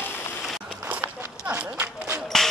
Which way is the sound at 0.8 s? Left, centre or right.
Centre.